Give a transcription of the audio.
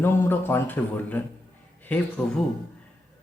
বিনম্র কণ্ঠে বললেন, হে প্রভু,